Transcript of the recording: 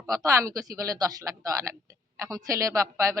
কত? আমি কইছি বলে 10 লাখ দেওয়া লাগবে। এখন ছেলের বাপ কয়।